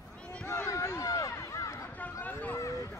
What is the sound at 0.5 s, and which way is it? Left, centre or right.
Run, left.